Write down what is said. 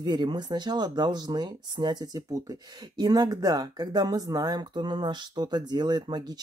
Двери, мы сначала должны снять эти путы. Иногда, когда мы знаем, кто на нас что-то делает магическое,